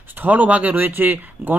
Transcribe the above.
স্থলভাগে রয়েছে।